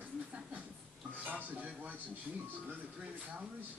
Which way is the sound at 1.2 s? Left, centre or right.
Right.